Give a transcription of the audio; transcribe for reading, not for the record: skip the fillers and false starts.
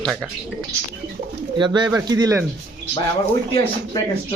টাকা। রিয়াদ ভাই, এবার কি দিলেন? ভাই, আমার ঐতিহাসিক প্যাকেজ।